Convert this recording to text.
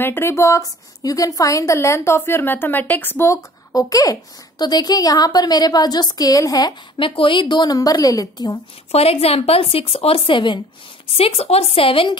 Geometry box, you can find the length of your mathematics book. Okay, तो देखिए यहाँ पर मेरे पास जो स्केल है, मैं कोई दो नंबर ले लेती हूँ, फॉर एग्जाम्पल 6 और 7। 6 और 7।